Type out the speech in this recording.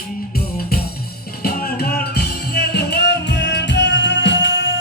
নিল না। আমার জেল হবে।